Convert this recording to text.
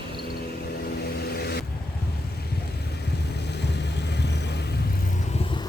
(no speech)